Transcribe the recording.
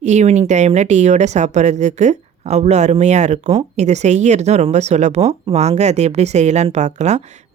Evening டைமில் டீயோடு சாப்பிட்றதுக்கு அவ்வளோ அருமையாக இருக்கும். இதை செய்யறதும் ரொம்ப சுலபம். வாங்க அது எப்படி செய்யலான்னு பார்க்கலாம்.